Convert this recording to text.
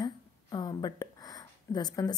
है, बट 10-15।